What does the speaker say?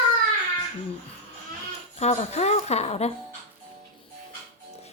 ข้าวกับข้าวขาวนะ